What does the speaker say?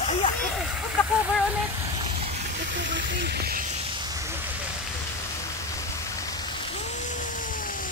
Ay, put the cover on it. The cover, please.